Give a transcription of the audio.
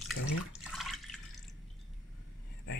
Go.